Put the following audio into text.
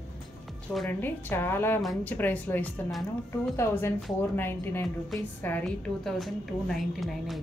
చూడండి, చాలా మంచి ప్రైస్లో ఇస్తున్నాను. 2499 rupees sari, 2299.